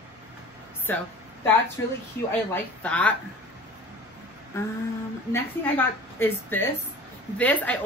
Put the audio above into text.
So that's really cute. I like that. Next thing I got is this. This I